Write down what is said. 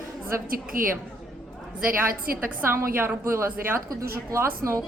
Завдяки зарядці. Так само я робила зарядку дуже класно.